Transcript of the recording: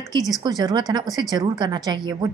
की जिसको ज़रूरत है ना उसे ज़रूर करना चाहिए। वो।